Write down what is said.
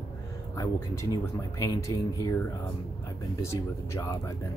I will continue with my painting here. I've been busy with a job. I've been